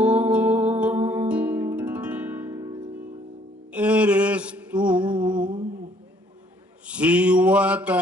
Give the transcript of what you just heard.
Eres tú, Zihuatanejo.